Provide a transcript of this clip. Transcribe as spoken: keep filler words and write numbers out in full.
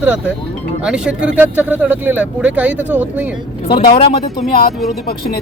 राहत आहे आणि शेतकरी त्याच चक्रात अडकलेला आहे. पुढे काही त्याचं होत नाहीये. सर, दौऱ्यामध्ये तुम्ही आज विरोधी पक्ष.